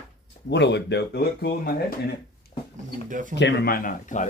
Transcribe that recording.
Would have looked dope. It looked cool in my head, and it Definitely. Camera might not caught it.